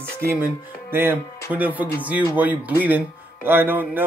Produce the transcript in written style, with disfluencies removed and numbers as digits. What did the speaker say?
Scheming. Damn, who the fuck is you? Why you bleeding? I don't know.